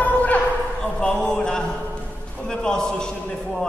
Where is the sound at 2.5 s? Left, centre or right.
Centre.